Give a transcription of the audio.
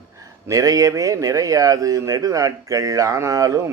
நிறையவே நிறையாது நெடுநாட்கள் ஆனாலும்.